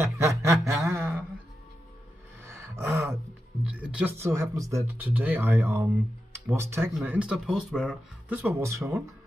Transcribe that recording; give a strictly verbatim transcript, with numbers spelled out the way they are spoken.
Uh, it just so happens that today I um was tagged in an Insta post where this one was shown.